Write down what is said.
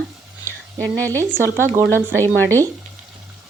ಎಣ್ಣೆಯಲ್ಲಿ ಸ್ವಲ್ಪ golden fry ಮಾಡಿ.